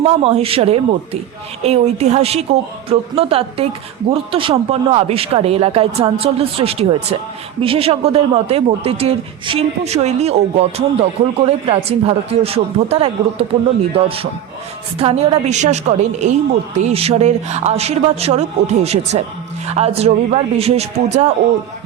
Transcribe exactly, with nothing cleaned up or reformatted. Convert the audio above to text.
উমা মহেশ্বরের মূর্তি। এই ঐতিহাসিক ও প্রত্নতাত্ত্বিক গুরুত্বসম্পন্ন আবিষ্কারে এলাকায় চাঞ্চল্য সৃষ্টি হয়েছে। বিশেষজ্ঞদের মতে, মূর্তিটির শিল্পশৈলী ও গঠন দখল করে প্রাচীন ভারতীয় সভ্যতার এক গুরুত্বপূর্ণ নিদর্শন। স্থানীয়রা বিশ্বাস করেন, এই মূর্তি ঈশ্বরের আশীর্বাদ স্বরূপ উঠে এসেছে। আজ রবিবার বিশেষ পূজা ও